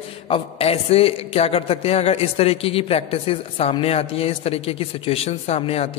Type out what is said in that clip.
अब ऐसे क्या कर सकते हैं, अगर इस तरीके की प्रैक्टिसेस सामने आती हैं, इस तरीके की सिचुएशन सामने आती।